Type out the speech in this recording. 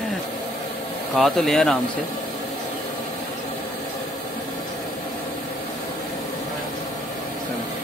खा तो लें आराम से।